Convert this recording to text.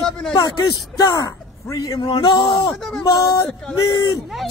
Pakistan. Free Imran No more Mir.